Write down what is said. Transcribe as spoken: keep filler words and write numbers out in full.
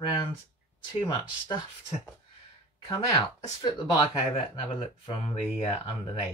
Round too much stuff to come out. Let's flip the bike over and have a look from the uh, underneath.